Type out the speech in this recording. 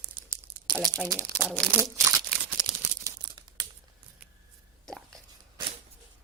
Ale fajnie otwarłem. Tak.